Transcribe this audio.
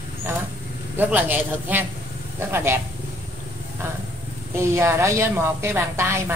Đó, rất là nghệ thuật ha, rất là đẹp. Đó. Thì đối với một cái bàn tay mà.